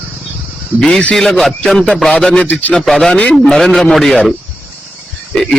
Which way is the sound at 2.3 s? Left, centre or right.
Left.